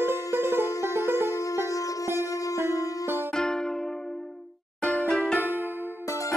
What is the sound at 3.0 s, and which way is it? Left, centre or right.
Music, right.